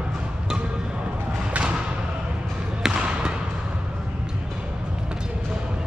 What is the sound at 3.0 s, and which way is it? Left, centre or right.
Basketball bounce, right.